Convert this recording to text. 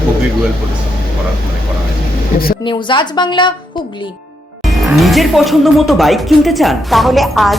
Hooghly rural police station করা হয়েছে। News আজ বাংলা, হুগলি। নিজের পছন্দ মতো বাইক কিনতে চান? তাহলে আজ।